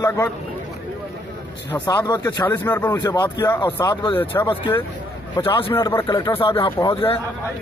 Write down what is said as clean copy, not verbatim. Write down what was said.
लगभग 7:46 पर उनसे बात किया और 6:50 पर कलेक्टर साहब यहाँ पहुंच गए।